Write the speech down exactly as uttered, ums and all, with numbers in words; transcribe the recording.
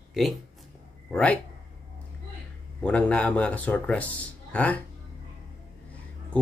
Okay? Alright? Munang naa mga kasortres, ha?